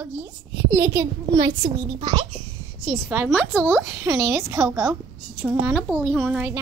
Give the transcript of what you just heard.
Doggies, look at my sweetie pie. She's 5 months old. Her name is Coco. She's chewing on a bully horn right now.